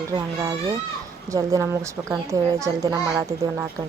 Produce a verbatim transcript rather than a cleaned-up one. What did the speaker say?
ರೀ. ಹಾಗಾಗಿ ಜಲ್ದಿನ ಮುಗಿಸ್ಬೇಕಂತೇಳಿ ಜಲ್ದಿನ ಮಾಡತ್ತಿದ್ದೀವಿ ನಾಲ್ಕು ಗಂಟೆ.